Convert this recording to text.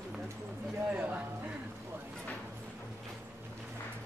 Ja.